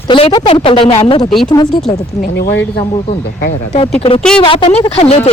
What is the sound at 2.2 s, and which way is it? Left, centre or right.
Speech, left.